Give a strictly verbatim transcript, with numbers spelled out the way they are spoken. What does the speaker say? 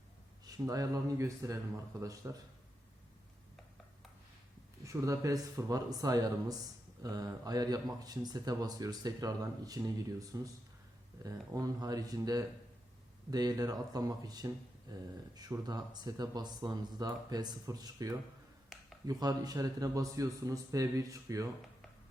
Şimdi ayarlarını gösterelim arkadaşlar. Şurada P sıfır var. Isı ayarımız. Ee, ayar yapmak için sete basıyoruz. Tekrardan içine giriyorsunuz. Ee, onun haricinde değerleri atlamak için e, şurada sete bastığınızda P sıfır çıkıyor. Yukarı işaretine basıyorsunuz, P bir çıkıyor.